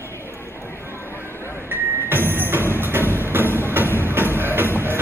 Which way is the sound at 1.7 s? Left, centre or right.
Right.